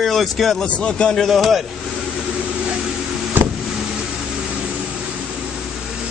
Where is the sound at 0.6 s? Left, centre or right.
Centre.